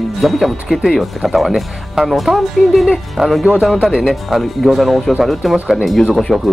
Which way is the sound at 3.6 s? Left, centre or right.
Centre.